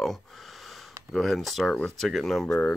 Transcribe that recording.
Go ahead and start with ticket number